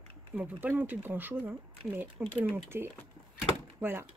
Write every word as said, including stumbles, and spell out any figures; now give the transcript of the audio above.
Mais on peut pas le monter de grand chose, hein, mais on peut le monter. Voilà.